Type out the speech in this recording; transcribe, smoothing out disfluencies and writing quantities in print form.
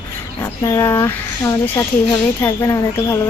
আপনারা আমাদের সাথে এইভাবেই থাকবেন, আমাদেরকে ভালোবাসবেন।